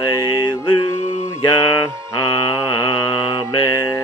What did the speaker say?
Alleluia, Amen.